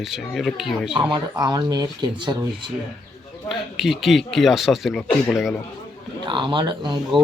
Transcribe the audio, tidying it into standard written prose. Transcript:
হয়েছে এটা কি হয়েছে? আমার মেয়ের ক্যান্সার হয়েছিল। কি কি কি আশ্বাস দিল, কি বলে গেল? আমার।